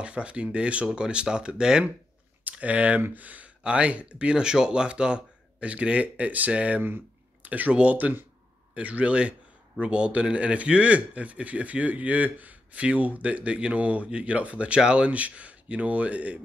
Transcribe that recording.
15 days, so we're going to start it then. Being a shoplifter is great. It's rewarding. It's really rewarding. And if you feel that you know you're up for the challenge, you know,